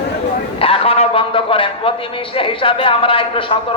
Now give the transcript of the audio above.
এখনো বন্ধ করেন। প্রতিবেশী হিসাবে আমরা একটু সতর্ক।